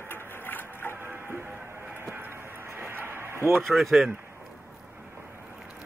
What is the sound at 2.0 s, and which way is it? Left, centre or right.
Music, right.